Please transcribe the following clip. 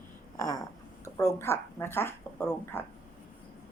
กระโปรงถักนะคะ กระโปรงถัก